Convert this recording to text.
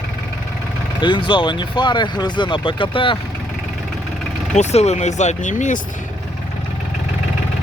Лінзовані фари, резина БКТ, посилений задній міст.